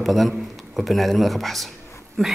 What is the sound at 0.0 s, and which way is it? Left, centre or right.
A man's voice, centre.